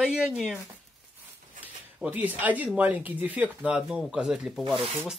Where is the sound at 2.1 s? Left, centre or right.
Right.